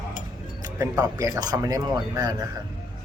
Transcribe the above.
เป็นปอเปี๊ยะแต่เขาไม่ได้ม้วนมากนะคะ